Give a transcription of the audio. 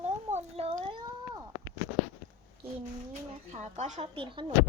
แล้วหมดเลยอ่ะ กินนี่นะคะ ก็ชอบกินขนม